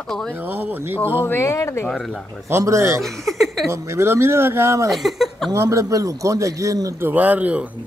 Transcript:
Ojo Ojo bonito. Ojo verde. No, relajo, eso. Hombre, pero mire la cámara. Un hombre pelucón de aquí en nuestro barrio.